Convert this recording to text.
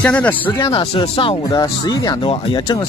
现在的时间呢是上午的11点多，也正。